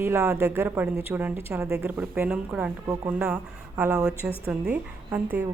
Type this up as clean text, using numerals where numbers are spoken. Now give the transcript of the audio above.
ఇలా దగ్గర పడింది చూడండి, చాలా దగ్గర పడి పెనం కూడా అంటుకోకుండా అలా వచ్చేస్తుంది. అంతే.